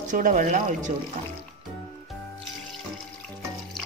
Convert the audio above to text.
കുറച്ചുകൂടെ വെള്ളം ഒഴിച്ചു കൊടുക്കാം.